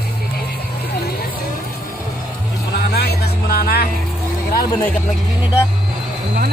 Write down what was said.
Simpunakan nah, kita simpunakan nah. Kira ada benda ikat lagi gini dah.